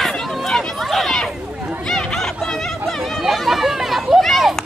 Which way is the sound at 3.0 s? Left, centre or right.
Centre.